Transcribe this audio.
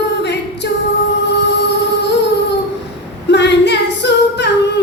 വെച്ചു. മനസ്സു.